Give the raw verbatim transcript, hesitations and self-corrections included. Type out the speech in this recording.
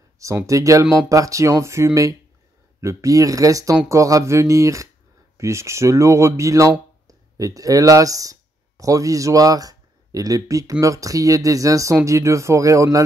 sont également partis en fumée. Le pire reste encore à venir, puisque ce lourd bilan est hélas provisoire et les pics meurtriers des incendies de forêt en.